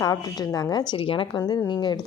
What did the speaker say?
சாப்பிட்டுட்டு இருந்தாங்க. சரி, எனக்கு வந்து நீங்கள் எடுத்து.